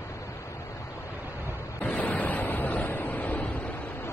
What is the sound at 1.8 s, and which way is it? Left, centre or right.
Waves, left.